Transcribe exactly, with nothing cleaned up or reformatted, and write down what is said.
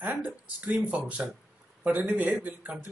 and stream function. But anyway, we'll continue.